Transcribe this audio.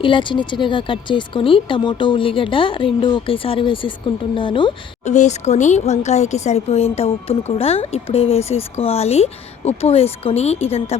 ఇలా చిన్న చిన్నగా కట్ చేసుకొని టమోటో, ఉల్లిగడ్డ రెండు ఒకేసారి వేసేసుకుంటున్నాను. వేసుకొని వంకాయకి సరిపోయేంత ఉప్పును కూడా ఇప్పుడే వేసేసుకోవాలి. ఉప్పు వేసుకొని ఇదంతా.